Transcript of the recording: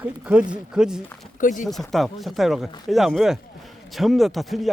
거짓 석탑이라고. 왜냐하면 왜? 전부 다 틀리지.